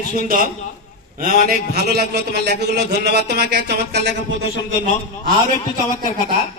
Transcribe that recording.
সুন্দর, অনেক ভালো লাগলো তোমার লেখাগুলো, ধন্যবাদ তোমাকে চমৎকার লেখা প্রদর্শনের জন্য। আরো একটু চমৎকার খাতা।